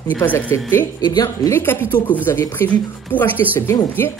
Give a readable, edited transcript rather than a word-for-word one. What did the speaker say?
n'est pas accepté, eh bien les capitaux que vous avez prévus pour acheter ce bien immobilier